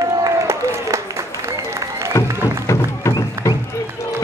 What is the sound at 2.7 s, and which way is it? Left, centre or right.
Music, left.